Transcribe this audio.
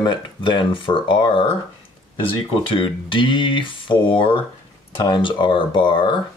Limit then for R is equal to D4 times R bar.